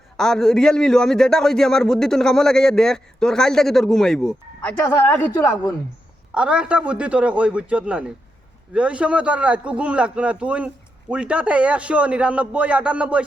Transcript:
আর Realme লো। আমি যেটা কইছি আমার বুদ্ধি তুই কামো লাগাইয়া দেখ, তোর খাইল থাকি তোর ঘুমাইব। আচ্ছা স্যার, আর কিছু লাগবো নি? আরো একটা বুদ্ধি তোরে কই, বুঝছত না নি? যে ওই সময় তোর রাতকু ঘুম লাগতো না, তুই উল্টাতে 199, 98।